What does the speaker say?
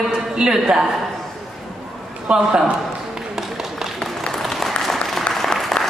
Ludde. Welcome.